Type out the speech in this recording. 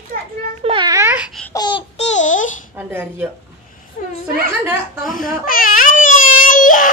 Ma, iki. Kandari yuk. Bener ndak? Tolong ndak.